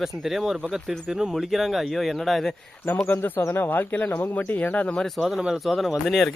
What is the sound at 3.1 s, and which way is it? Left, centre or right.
Speech, left.